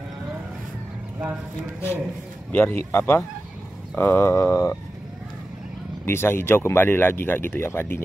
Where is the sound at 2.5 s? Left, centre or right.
Left.